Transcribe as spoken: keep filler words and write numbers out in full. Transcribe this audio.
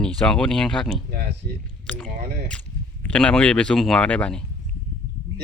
นี่สองคนนี่แห้งคักนี่ ยาชีเป็นหมอเลย จังนั้นมันก็จะไปซุมหัวได้บ้านี่